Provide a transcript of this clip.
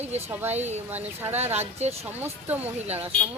যে সবাই মানে সারা রাজ্যের সমস্ত মহিলারা।